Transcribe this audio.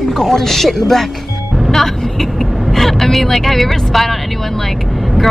You got all this shit in the back. Not me. I mean, like, have you ever spied on anyone, like,